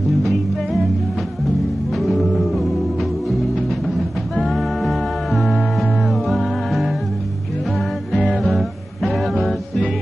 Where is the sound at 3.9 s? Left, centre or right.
Centre.